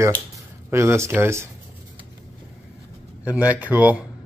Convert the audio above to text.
Look at this, guys. Isn't that cool?